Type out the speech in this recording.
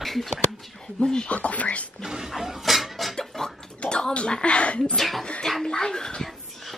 I need you to hold my shit. I'll go first. No, I will. The fucking dumb ass. Turn on the damn light. I can't see.